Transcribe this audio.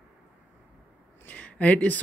It is.